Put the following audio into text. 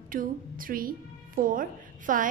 2, 3, 4, 5.